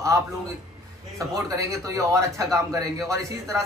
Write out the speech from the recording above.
आप लोग सपोर्ट करेंगे तो ये और अच्छा काम करेंगे और इसी तरह।